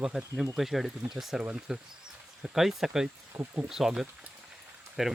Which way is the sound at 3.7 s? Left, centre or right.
Centre.